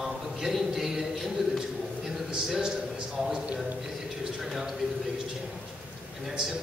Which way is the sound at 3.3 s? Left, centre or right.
Right.